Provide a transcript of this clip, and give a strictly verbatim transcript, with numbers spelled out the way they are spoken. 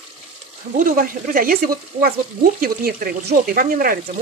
Буду, друзья, если вот у вас вот губки вот некоторые, вот желтые, вам не нравятся,